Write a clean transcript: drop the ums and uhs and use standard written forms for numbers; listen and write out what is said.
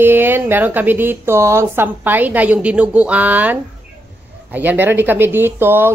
Meron kami dito sampay na yung dinuguan. Ayan, meron din kami dito.